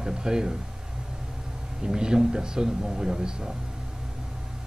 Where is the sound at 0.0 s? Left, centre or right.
Centre.